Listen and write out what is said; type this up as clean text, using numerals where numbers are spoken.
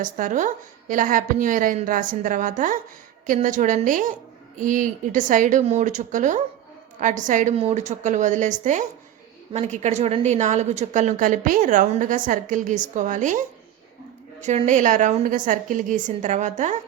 చేస్తారు. ఇలా happy new year అని రాసిన తర్వాత కింద చూడండి, ఈ ఇటు సైడు 3 చుక్కలు, అటు సైడు 3 చుక్కలు వదిలేస్తే మనకి ఇక్కడ చూడండి ఈ 4 చుక్కలను కలిపి రౌండ్గా సర్కిల్ గీసుకోవాలి. చూడండి, ఇలా రౌండ్గా సర్కిల్ గీసిన తర్వాత.